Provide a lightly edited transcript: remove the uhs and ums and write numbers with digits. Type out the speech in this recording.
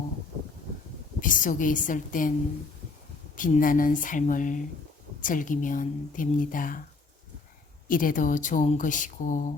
빗속에 있을 땐 빛나는 삶을 즐기면 됩니다. 이래도 좋은 것이고.